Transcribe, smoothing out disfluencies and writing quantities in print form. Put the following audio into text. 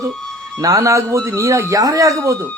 ನಾನಾಗ್ಬೋದು, ನೀನ ಯಾರೇ ಆಗಬಹುದು.